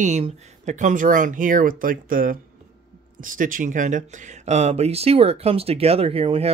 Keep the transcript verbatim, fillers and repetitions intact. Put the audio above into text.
That comes around here with like the stitching kinda. Uh, but you see where it comes together here. We have